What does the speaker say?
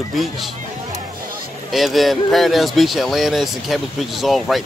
The beach. And then Paradise Beach, Atlantis, and Cabbage Beach is all right.